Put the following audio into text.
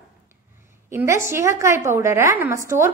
இந்த ஷீகக்காய் பவுடரை நம்ம ஸ்டோர்